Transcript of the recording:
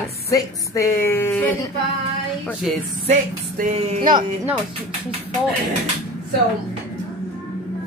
60. 25. She's 60. No, she's 40. So.